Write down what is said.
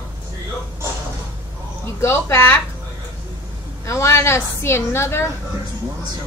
You go back. I want to see another.